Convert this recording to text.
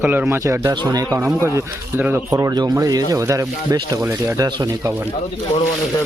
કલરમાં છે, 1851. અમુક જ મિત્રો તો ફોરવર્ડ જોવા મળી રહ્યો છે. વધારે બેસ્ટ ક્વોલિટી, 1851.